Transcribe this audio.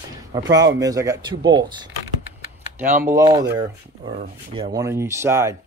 My problem is I got two bolts down below there, or yeah, one on each side.